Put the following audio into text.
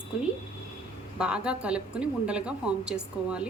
బాగా కలుపుకుని ఉండలుగా ఫామ్ చేసుకోవాలి.